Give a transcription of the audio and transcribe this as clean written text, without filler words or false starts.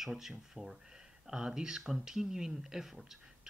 Consortium for this continuing effort.